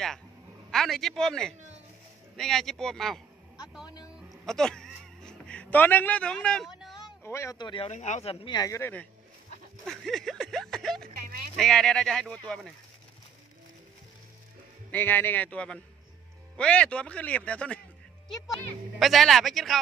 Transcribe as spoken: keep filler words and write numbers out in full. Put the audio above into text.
จ้ะเอาในจิโปมนี่ นี่ไงจิโปมเอา เอาตัวหนึ่ง เอาตัว ตัวหนึ่งแล้วถุงหนึ่ง ตัวหนึ่ง โอ้ยเอาตัวเดียวหนึ่งเอาสันมีหายอยู่ได้เลย ไก่ไหม นี่ไงเดี๋ยวเราจะให้ดูตัวมันนี่ นี่ไงนี่ไงตัวมัน เว้ยตัวมันคือรีบแต่ตัวนี้ จิป ไปใส่ละไปกินข้าว